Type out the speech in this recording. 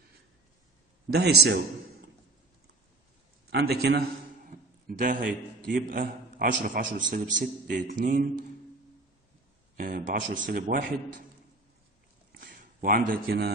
ده هيساوي عندك هنا ده هيبقى 10 في 10 سالب 6 2 ب10 سالب 1، وعندك هنا.